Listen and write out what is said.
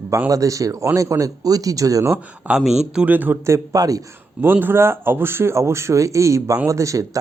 বাংলাদেশের অনেক অনেক ঐতিহ্য যেন আমি তুলে ধরতে পারি। বন্ধুরা, অবশ্যই অবশ্যই এই বাংলাদেশের।